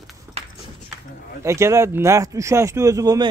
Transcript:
Akalar, naqd ushlashni o'zi bo'lmaydi.